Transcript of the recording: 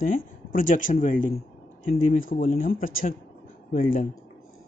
हैं projection welding, Hindi में इसको बोलेंगे हम प्रच्छद वेल्डन।